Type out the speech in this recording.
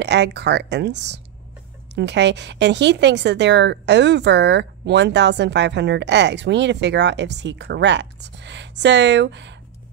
Egg cartons. Okay, and he thinks that there are over 1,500 eggs. We need to figure out if he's correct. So